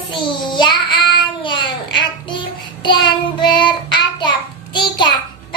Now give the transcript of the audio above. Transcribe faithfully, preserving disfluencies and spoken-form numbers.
Kemanusiaan yang adil dan beradab. Tiga.